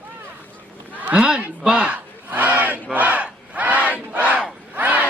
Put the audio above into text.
Ганьба! Ганьба!